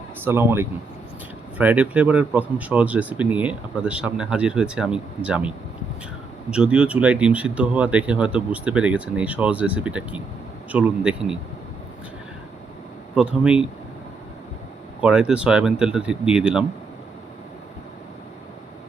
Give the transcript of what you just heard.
আসসালামু আলাইকুম। ফ্রাইডে ফ্লেভারের প্রথম সহজ রেসিপি নিয়ে আপনাদের সামনে হাজির হয়েছে আমি জামি। যদিও চুলায় ডিম সিদ্ধ হওয়া দেখে হয়তো বুঝতে পেরে গেছেন এই সহজ রেসিপিটা কি। চলুন দেখে নিই। প্রথমেই কড়াইতে সয়াবিন তেলটা দিয়ে দিলাম।